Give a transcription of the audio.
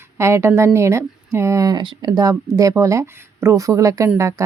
ഏട്ടൻ തന്നെയാണ് ഇതേപോലെ റൂഫുകളൊക്കെ ഉണ്ടാക്കാറ്.